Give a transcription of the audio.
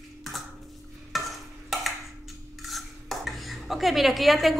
Ok, mira, aquí ya tengo